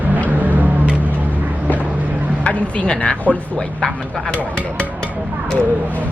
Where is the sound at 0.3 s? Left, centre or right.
Right.